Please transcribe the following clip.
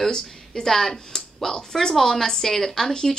Is that, well, first of all, I must say that I'm a huge